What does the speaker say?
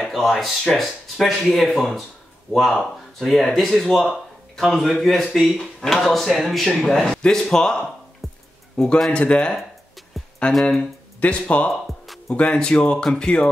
Oh, I stress, especially earphones. Wow. So yeah, this is what comes with USB. And as I was saying, let me show you guys. This part will go into there, and then this part will go into your computer.